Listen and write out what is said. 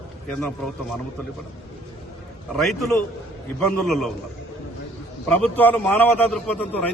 కేంద్రం ప్రభుత్వం అనుమతులు ఇవ్వడం, రైతులు ఇబ్బందులలో ఉన్నారు. ప్రభుత్వాలు మానవతా దృక్పథంతో.